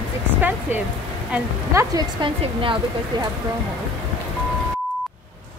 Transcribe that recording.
It's expensive, and not too expensive now because they have promo.